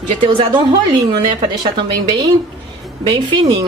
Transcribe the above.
Podia ter usado um rolinho, né? Pra deixar também bem, bem fininho.